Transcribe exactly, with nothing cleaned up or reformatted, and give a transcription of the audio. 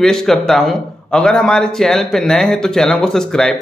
Request करता हूं, अगर हमारे चैनल पर नए हैं तो चैनल को सब्सक्राइब।